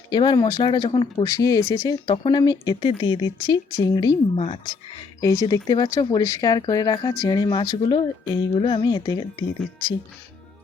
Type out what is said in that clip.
এবার মশলাটা যখন কষিয়ে এসেছে তখন আমি এতে দিয়ে দিচ্ছি চিংড়ি মাছ। এই যে দেখতে পাচ্ছ পরিষ্কার করে রাখা চিংড়ি মাছগুলো, এইগুলো আমি এতে দিয়ে দিচ্ছি।